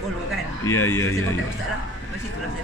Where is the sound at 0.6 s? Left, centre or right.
Centre.